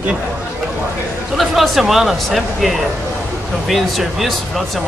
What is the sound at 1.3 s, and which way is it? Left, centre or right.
Speech, centre.